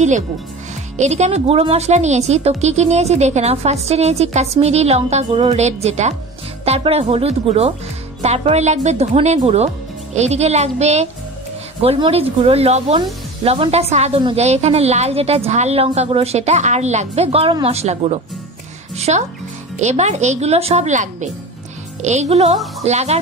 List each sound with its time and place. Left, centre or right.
0.9 s speech: right